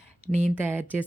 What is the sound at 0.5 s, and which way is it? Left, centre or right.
Speech, centre.